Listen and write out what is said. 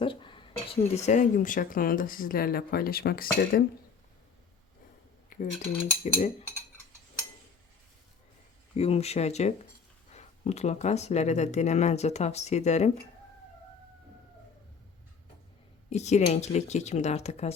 Şimdi ise yumuşaklığını da sizlerle paylaşmak istedim. Gördüğünüz gibi yumuşacık. Mutlaka sizlere de denemenizi tavsiye ederim. İki renkli kekim de artık hazır.